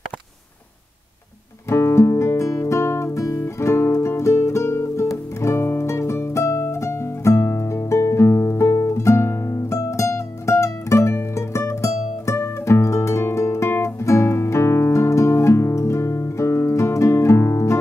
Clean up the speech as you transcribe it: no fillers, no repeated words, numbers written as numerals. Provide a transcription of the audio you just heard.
(no speech)